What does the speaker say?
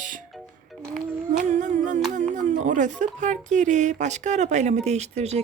Nın nın nın nın nın. Orası park yeri. Başka arabayla mı değiştirecek?